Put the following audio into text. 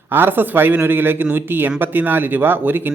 RSS 5-ന് ഒരു കിലോയ്ക്ക് 184 രൂപ. ഒരു.